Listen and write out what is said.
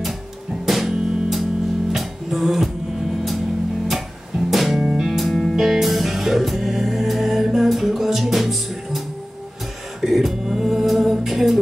널 닮아 붉어진 입술로 이렇게.